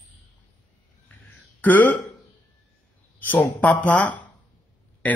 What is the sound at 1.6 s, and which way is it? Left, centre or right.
Speech, left.